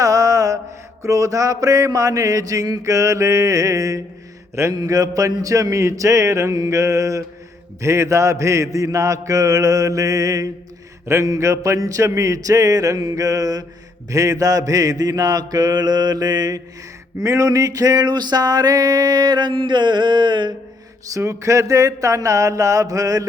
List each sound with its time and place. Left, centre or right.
0.0 s mantra: right
11.0 s mantra: right
17.2 s music: right
21.1 s mantra: right